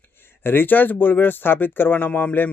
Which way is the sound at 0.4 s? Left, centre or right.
Left.